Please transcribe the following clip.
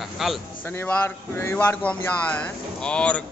कल शनिवार रविवार को हम यहाँ आए हैं। और।